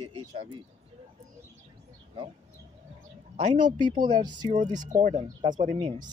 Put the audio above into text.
Get HIV. No? I know people that are serodiscordant. That's what it means.